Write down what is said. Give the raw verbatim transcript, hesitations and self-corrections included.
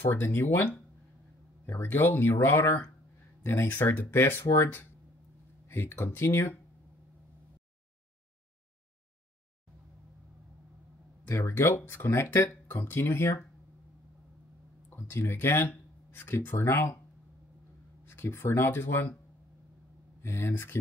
For the new one. There we go, new router. Then I insert the password, hit continue. There we go, it's connected. Continue here. Continue again. Skip for now. Skip for now this one. And skip.